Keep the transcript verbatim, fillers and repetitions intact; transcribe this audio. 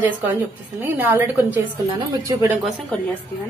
చేసుకోవాలని చెప్తున్నాను. నేను ఆల్రెడీ కొన్ని చేసుకున్నాను, మీకు చూపించడం కోసం కొన్ని చేస్తున్నాను.